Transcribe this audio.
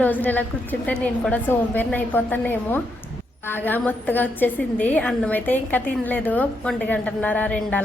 రోజులు ఇలా కూర్చుంటే నేను కూడా సోంబేరిని అయిపోతానేమో. బాగా మొత్తగా వచ్చేసింది. అన్నం అయితే ఇంకా తినలేదు. 1:30 2.